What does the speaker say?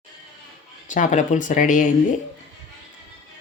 చేపల పులుసు రెడీ అయింది.